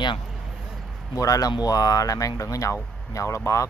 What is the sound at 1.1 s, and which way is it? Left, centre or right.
Speech, left.